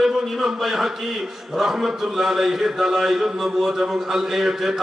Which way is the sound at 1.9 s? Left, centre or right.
Right.